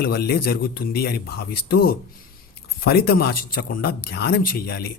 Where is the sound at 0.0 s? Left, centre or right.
Left.